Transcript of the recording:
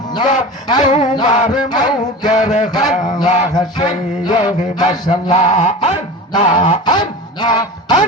তোমার মুখের হাসি, মাশাআল্লাহ, আল্লাহ আল্লাহ।